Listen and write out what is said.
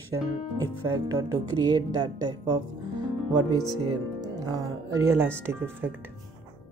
Effect, or to create that type of what we say realistic effect.